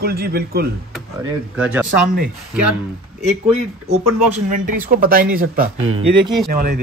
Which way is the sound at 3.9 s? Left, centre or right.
Right.